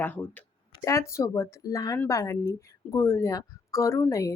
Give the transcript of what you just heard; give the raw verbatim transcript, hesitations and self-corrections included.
आहोत. त्याचसोबत लहान बाळांनी गुळण्या करू नयेत.